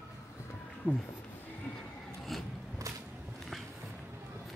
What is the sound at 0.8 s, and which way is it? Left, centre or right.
Speech, left.